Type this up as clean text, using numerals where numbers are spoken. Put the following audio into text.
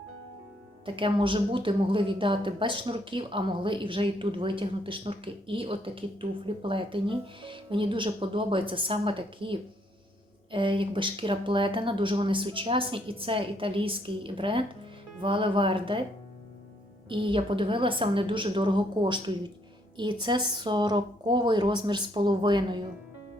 Таке може бути, могли віддати без шнурків, а могли і вже і тут витягнути шнурки. І отакі туфлі плетені. Мені дуже подобаються саме такі, якби шкіра плетена, дуже вони сучасні. І це італійський бренд Valle Verde. І я подивилася, вони дуже дорого коштують. І це 40-й розмір з половиною.